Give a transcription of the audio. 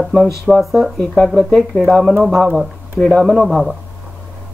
ಆತ್ಮವಿಶ್ವಾಸ, ಏಕಾಗ್ರತೆ, ಕ್ರೀಡಾ ಮನೋಭಾವ. ಕ್ರೀಡಾ ಮನೋಭಾವ.